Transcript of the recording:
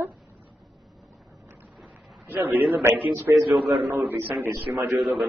Within the banking space, જો અગર recent હિસ્ટ્રીમાં જોઈએ તો.